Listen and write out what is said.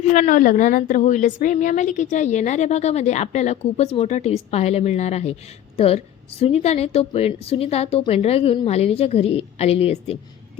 मित्रांनो, लग्नानंतर होईलच प्रेम या मालिकेच्या येणाऱ्या भागामध्ये आपल्याला खूपच मोठा ट्विस्ट पाहायला मिळणार आहे. तर सुनीता तो पेनड्राईव्ह घेऊन मालिनीच्या घरी आलेली असते.